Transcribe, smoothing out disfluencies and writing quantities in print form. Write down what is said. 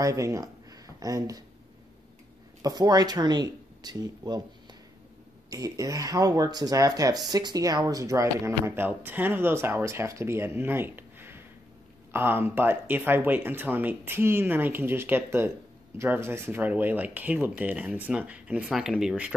Driving, and before I turn 18, well, how it works is I have to have 60 hours of driving under my belt. 10 of those hours have to be at night. But if I wait until I'm 18, then I can just get the driver's license right away like Caleb did, and it's not going to be restricted.